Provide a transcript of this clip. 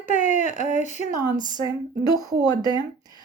Фінанси, доходи.